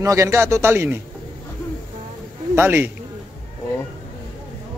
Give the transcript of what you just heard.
Noken kah atau tali ini? Tali. Oh.